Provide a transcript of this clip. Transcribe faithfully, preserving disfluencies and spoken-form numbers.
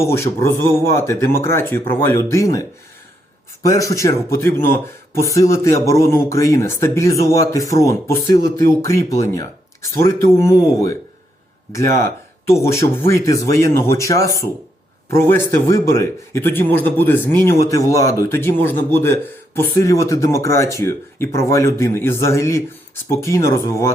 Того, щоб розвивати демократію і права людини, в першу чергу потрібно посилити оборону України, стабілізувати фронт, посилити укріплення, створити умови для того, щоб вийти з воєнного часу, провести вибори, і тоді можна буде змінювати владу, і тоді можна буде посилювати демократію і права людини, і взагалі спокійно розвивати.